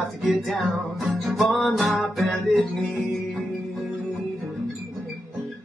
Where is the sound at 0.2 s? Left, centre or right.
Centre.